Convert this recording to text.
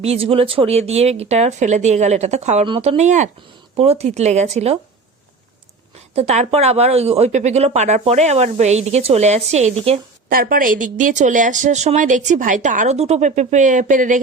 বীজগুলো ছড়িয়ে দিয়ে এটা ফেলে দিয়ে গেল, এটা তো খাওয়ার মতো নেই আর, পুরো থিতলে গেছিলো। তো তারপর আবার ওই ওই পেঁপেগুলো পাড়ার পরে আবার এইদিকে চলে আসছি, এইদিকে তারপর এই দিক দিয়ে চলে আসার সময় দেখছি ভাই তো আরও দুটো পেঁপে পেরে রেখে।